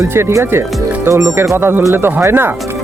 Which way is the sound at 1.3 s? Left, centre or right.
Right.